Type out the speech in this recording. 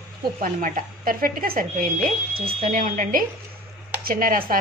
ఉప్పు అనమాట. పర్ఫెక్ట్గా సరిపోయింది. చూస్తూనే ఉండండి. చిన్న రసాలు.